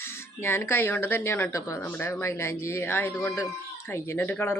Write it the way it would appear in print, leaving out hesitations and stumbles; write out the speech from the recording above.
ഞാൻ കൈ കൊണ്ട് തന്നെയാണ് കേട്ടോ. അപ്പോൾ നമ്മുടെ മൈലാഞ്ചി ആയതുകൊണ്ട് കയ്യിനൊരു കളർ.